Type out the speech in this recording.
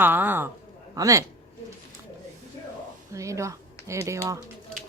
안 해. 이리 와. 이리 와.